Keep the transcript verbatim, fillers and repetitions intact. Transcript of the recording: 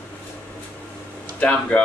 Damn girl.